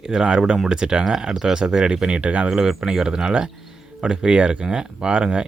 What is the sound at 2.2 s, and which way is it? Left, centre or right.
Speech, right.